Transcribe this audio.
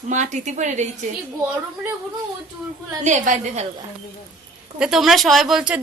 মাটিতে পড়ে রয়েছে। কি গরম রে বুনু, চুল খোলা। নে বাইন্দে ফেলগা। তো তোমরা সবাই বলছো।